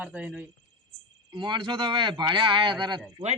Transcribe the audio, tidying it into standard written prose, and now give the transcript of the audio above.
માણસો તો હવે ભાડ્યા આયા તરત.